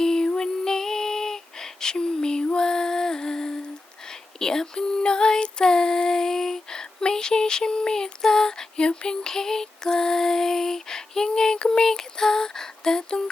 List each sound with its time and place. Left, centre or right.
0.0 s music: left
0.3 s female singing: centre
9.2 s female singing: centre